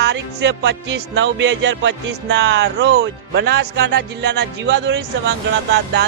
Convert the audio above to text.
તારીખ છે 25/9/2025 ના રોજ બનાસકાંઠા જિલ્લાના જીવાદોરી સમાન ગણાતા.